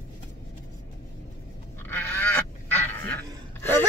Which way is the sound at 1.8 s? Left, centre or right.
Centre.